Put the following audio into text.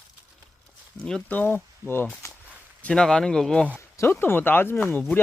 이것도 뭐 지나가는 거고, 저것도 뭐 따지면 뭐 물이.